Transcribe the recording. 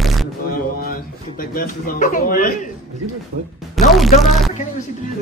Oh, get that glasses on, boy. Is he my foot? No, dumbass! I can't even see through.